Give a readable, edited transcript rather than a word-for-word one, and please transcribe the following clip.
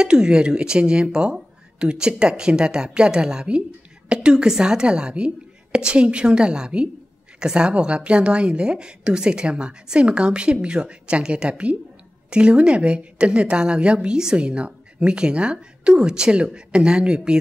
တူရွယ်တူအချင်းချင်းပေါ့ သူချစ်တတ်ခင်တတ်တာပြတတ်လာပြီ၊ အတူကစားတတ်လာပြီ၊ အချိန်ဖြုံးတတ်လာပြီ။ ကစားပေါ်ကပြန်သွားရင်လည်း သူစိတ်ထဲမှာစိတ်မကောင်းဖြစ်ပြီးတော့ကြံခဲ့တတ်ပြီ။ ဒီလိုနဲ့ပဲ တစ်နှစ်သားလောက်ရောက်ပြီဆိုရင်တော့ မိခင်ကသူ့ကိုချစ်လို့အနမ်းတွေပေး